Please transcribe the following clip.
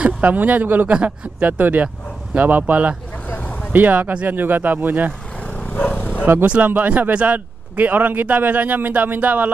Tamunya juga luka, jatuh dia. Nggak apa-apa lah. Iya, kasihan juga tamunya. Baguslah mbaknya, biasa orang kita biasanya minta-minta malah.